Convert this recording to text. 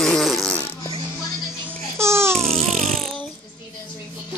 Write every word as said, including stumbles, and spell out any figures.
One of the things that to see those repeat.